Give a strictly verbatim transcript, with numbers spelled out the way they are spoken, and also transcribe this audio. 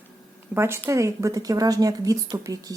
Бачите, якби таке враження, як відступ якийсь.